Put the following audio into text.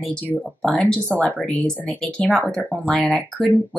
They do a bunch of celebrities and they came out with their own line, and I couldn't